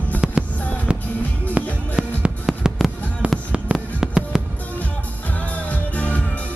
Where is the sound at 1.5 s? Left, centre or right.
Centre.